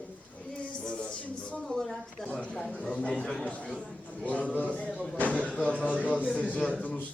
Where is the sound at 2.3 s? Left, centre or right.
Centre.